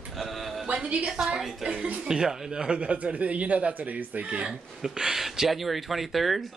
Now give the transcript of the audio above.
When did you get fired? 23rd. Yeah, I know. That's what he was thinking. January 23rd?